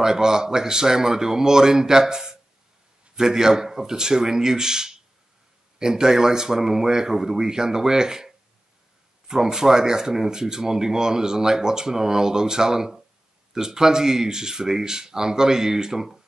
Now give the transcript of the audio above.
Prybar. Like I say, I'm going to do a more in-depth video of the two in use in daylight when I'm in work over the weekend. I work from Friday afternoon through to Monday morning as a night watchman on an old hotel, and there's plenty of uses for these. I'm going to use them.